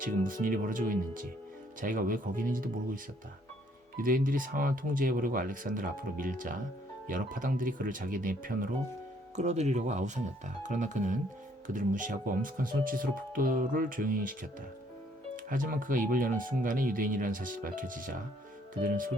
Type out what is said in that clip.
지금 무슨 일이 벌어지고 있는지, 자기가 왜 거기 있는지도 모르고 있었다. 유대인들이 상황을 통제해보려고 알렉산더를 앞으로 밀자 여러 파당들이 그를 자기네 편으로 끌어들이려고 아우성이었다. 그러나 그는 그들을 무시하고 엄숙한 손짓으로 폭도를 조용히 시켰다. 하지만 그가 입을 여는 순간에 유대인이라는 사실이 밝혀지자 그들은 소리